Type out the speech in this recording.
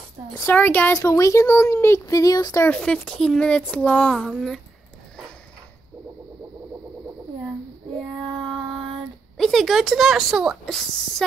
Sorry guys, but we can only make videos that are 15 minutes long. Yeah. We said go to that.